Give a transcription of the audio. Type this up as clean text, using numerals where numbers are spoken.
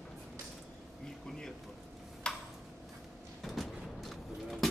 Mirko Nietto.